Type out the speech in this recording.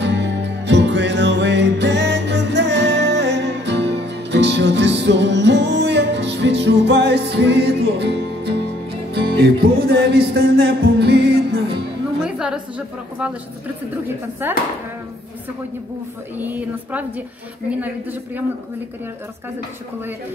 Поки новий день мене, якщо ти сумуєш, відчувай світло, і буде відстань непомітна. Ну, ми зараз вже порахували, що це 32-й концерт сьогодні був, і насправді мені навіть дуже приємно, коли лікарі розказують, що коли